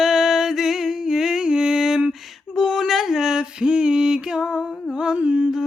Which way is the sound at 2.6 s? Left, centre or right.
Centre.